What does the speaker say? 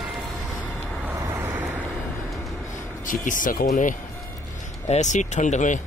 चिकित्सकों ने ऐसी ठंड में।